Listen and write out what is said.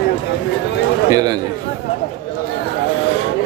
ये लें जी।